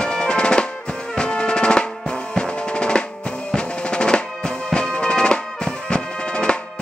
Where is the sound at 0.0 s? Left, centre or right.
Centre.